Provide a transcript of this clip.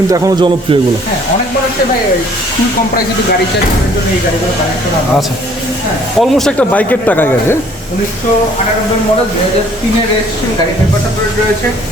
কিন্তু এখনো জনপ্রিয় এগুলো। হ্যাঁ, অনেক মানুষের ভাই খুবই কম প্রাইসে একটু গাড়ি চাই, তাদের জন্য এই গাড়িগুলো কালেকশন। আচ্ছা, অলমোস্ট একটা বাইকের টাকায় গাড়ি, হ্যাঁ? 1998 মডেল, 2003-এর রেজিস্ট্রেশন, গাড়ি পেপার রয়েছে।